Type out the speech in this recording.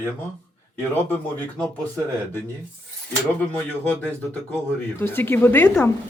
І робимо вікно посередині, і робимо його десь до такого рівня. То стільки води там?